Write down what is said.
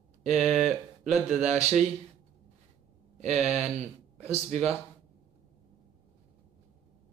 Ee la dadaashay xusbiga.